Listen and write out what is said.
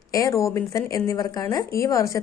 A Robinson എന്നിവർക്കാണ് ഈ വർഷത്തെ.